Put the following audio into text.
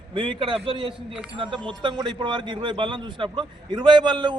మేము ఇక్కడ అబ్జర్వ్ చేసిందంటే మొత్తం కూడా ఇప్పటి వరకు 20 బళ్ళను చూసినప్పుడు 20 బళ్ళు.